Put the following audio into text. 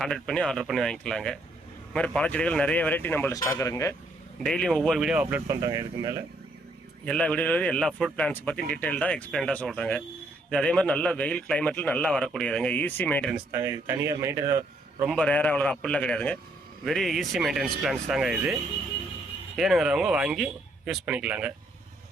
Contact பண்ணி order பண்ணி வாங்கிக்கலாங்க. இந்த மாதிரி பழ செடிகள் நிறைய வெரைட்டி நம்மள்ட்ட ஸ்டாக் இருக்குங்க. டெய்லியும் ஒவ்வொரு வீடியோ அப்லோட் பண்ணுறாங்க. இதுக்கு மேலே எல்லா வீடியோலையும் எல்லா ஃப்ரூட் பிளான்ட்ஸ் பற்றி டீட்டெயில்டாக எக்ஸ்பிளைன்டாக சொல்கிறாங்க. இது அதே மாதிரி நல்ல வெயில் கிளைமேட்டில் நல்லா வரக்கூடியதுங்க. ஈஸி மெயின்டெனன்ஸ் தாங்க. இது தனியாக மெயின்டெனன்ஸ் ரொம்ப ரேராக வளர அப்படிலாம் கிடையாதுங்க. Very easy maintenance plants தாங்க இது. வேணுங்கிறவங்க வாங்கி யூஸ் பண்ணிக்கலாங்க.